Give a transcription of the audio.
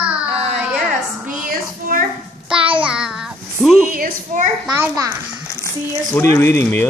Yes. B is for? Bala. C is for? Baba. C is for? What are you reading, Mia?